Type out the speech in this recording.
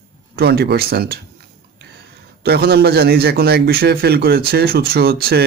20%। তো এখন আমরা জানি যে কোনো এক বিষয়ে ফেল করেছে, সূত্র হচ্ছে।